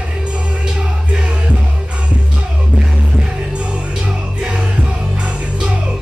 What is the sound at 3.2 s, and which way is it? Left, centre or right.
Music, centre.